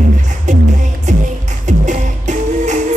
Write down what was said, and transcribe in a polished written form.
(no speech)